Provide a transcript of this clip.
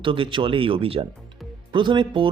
উদ্যোগে চলে এই অভিযান। প্রথমে পৌর